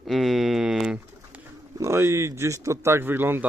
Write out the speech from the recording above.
No i gdzieś to tak wygląda.